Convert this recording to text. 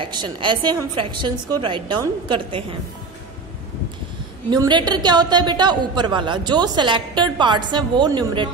Fraction. ऐसे हम fractions को राइट डाउन करते हैं। न्यूमरेटर क्या होता है बेटा? ऊपर वाला, जो सेलेक्टेड पार्ट्स हैं वो न्यूमरेटर।